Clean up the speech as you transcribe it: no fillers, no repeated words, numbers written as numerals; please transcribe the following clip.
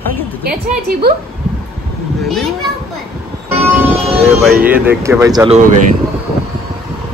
કે છે જીબુ? ये भाई, ये देख के भाई चालू हो गए।